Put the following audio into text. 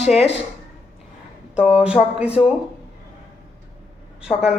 শেষ। তো সব কিছু সকাল।